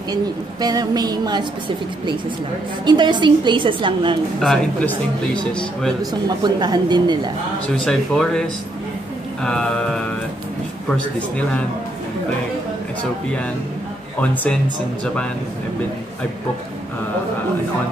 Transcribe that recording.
Pero may mga specific places lang. Interesting places lang na Interesting places. Well, gustong mapuntahan din nila. Suicide Forest, of course Disneyland, syempre, SOP yan, onsens in Japan. I booked an